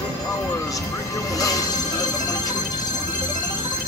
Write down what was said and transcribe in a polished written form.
Powers bring you wealth and riches.